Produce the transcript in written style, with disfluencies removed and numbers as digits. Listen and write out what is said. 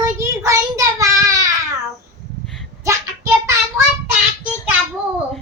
গন্ধ পাও, যাকে পাবো তাকে খাবো।